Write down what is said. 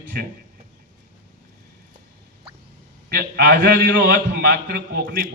છે કે આઝાદીનો અર્થ માત્ર કોકની.